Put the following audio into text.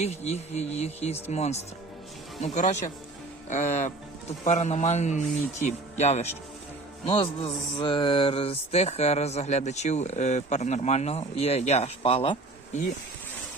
Їх їсть монстр. Ну, коротше, тут паранормальні ті явища. Ну, з тих розглядачів паранормального є я, Шпала і.